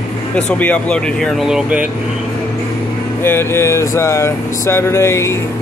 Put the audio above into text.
This will be uploaded here in a little bit. It is Saturday,